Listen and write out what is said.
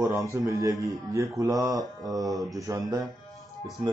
आराम से मिल जाएगी। ये खुला जोशांदा है, इसमें।